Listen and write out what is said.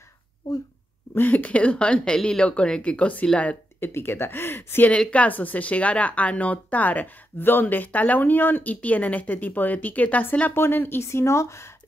Uy, me quedó el hilo con el que cosí la etiqueta. Si en el caso se llegara a notar dónde está la unión y tienen este tipo de etiqueta, se la ponen, y si no,